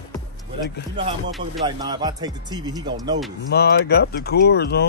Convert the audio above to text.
But you know how motherfucker be like, nah, if I take the TV, he gonna notice. Nah, I got the cords on.